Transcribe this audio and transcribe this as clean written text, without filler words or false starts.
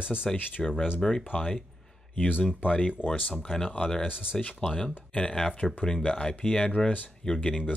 SSH to your Raspberry Pi using PuTTY or some kind of other SSH client. And after putting the IP address, you're getting this